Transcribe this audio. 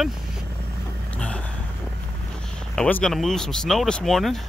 I was going to move some snow this morning.